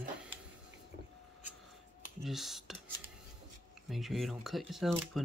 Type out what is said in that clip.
Just make sure you don't cut yourself. Put